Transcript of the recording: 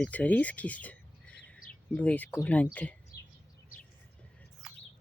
Ця різкість близько, гляньте.